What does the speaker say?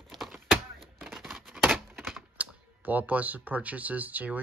Blockbuster purchases January.